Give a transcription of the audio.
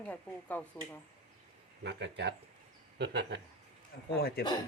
ค่ะปู่ 90 เนาะ มักกะจัด ปู่ให้เต็ม